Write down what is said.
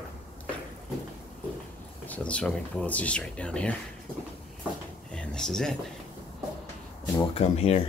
So the swimming pool is just right down here. And this is it. And we'll come here.